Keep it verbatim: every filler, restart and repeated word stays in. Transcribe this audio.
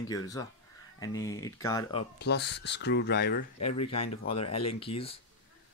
छ अनि it got a plus screwdriver, every kind of other Allen keys.